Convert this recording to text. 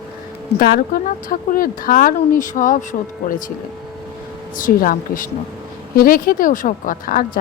দ্বারকানাথ ঠাকুরের ধার উনি সব শোধ করেছিলেন। শ্রীরামকৃষ্ণ, রেখে দে ওসব কথা, আর।